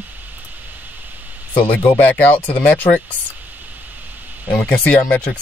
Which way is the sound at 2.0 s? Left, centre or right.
Left.